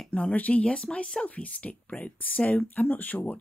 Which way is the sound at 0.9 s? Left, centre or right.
Centre.